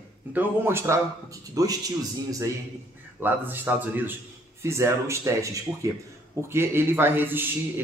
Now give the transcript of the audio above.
Então eu vou mostrar o que dois tiozinhos aí lá dos Estados Unidos fizeram os testes. Por quê? Porque ele vai resistir,